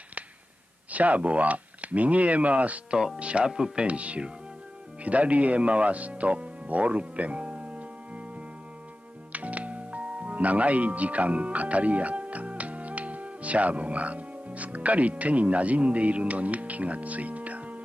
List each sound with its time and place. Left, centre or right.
0.9 s speech: right
3.4 s speech: centre
3.8 s speech: right
9.3 s speech: right